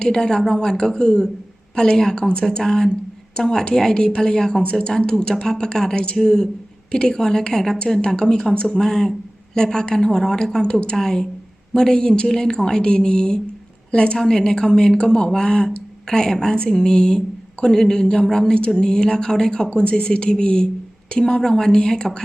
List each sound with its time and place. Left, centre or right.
0.0 s a woman's voice: centre